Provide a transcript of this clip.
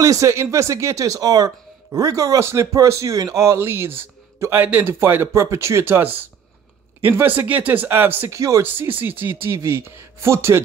Police say investigators are rigorously pursuing all leads to identify the perpetrators. Investigators have secured CCTV footage.